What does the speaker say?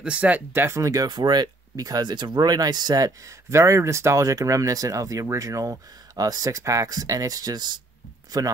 The set, definitely go for it, because it's a really nice set, very nostalgic and reminiscent of the original SixPax, and it's just phenomenal.